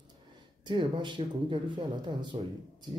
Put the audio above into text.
Tí èèyàn bá ṣe kòńgẹ́ irúfẹ́ àlá tá à ń sọ yìí tí.